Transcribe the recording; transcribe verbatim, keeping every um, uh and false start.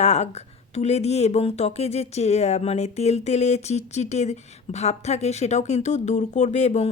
দাগ তুলে দিয়ে এবং ত্বকে যে মানে তেল তেলে চিটচিটে ভাব থাকে সেটাও কিন্তু দূর করবে এবং।